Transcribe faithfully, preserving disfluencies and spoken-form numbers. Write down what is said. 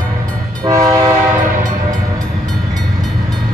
(no speech)